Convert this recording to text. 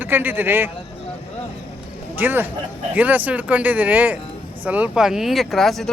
ಹಿಡ್ಕೊಂಡಿದ್ದೀರಿ, ಗಿರ್ ಗಿರ್ ಹಸು ಹಿಡ್ಕೊಂಡಿದ್ದೀರಿ. ಸ್ವಲ್ಪ ಹಂಗೆ ಕ್ರಾಸ್ ಇದ್ರು.